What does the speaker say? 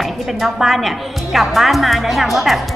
ที่เป็นนอกบ้านเนี่ยกลับบ้านมาแนะนำว่าแบบ